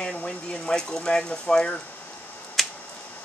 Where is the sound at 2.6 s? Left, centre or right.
Centre.